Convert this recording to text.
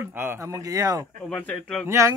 Oh. Among giihaw. Uban sa itlog. Nya.